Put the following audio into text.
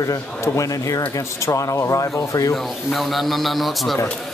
To win in here against Toronto, a rival for you? No, none whatsoever. Okay.